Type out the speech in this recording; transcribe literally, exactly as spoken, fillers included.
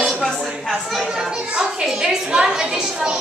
Supposed to pass my job. Okay, there's one additional.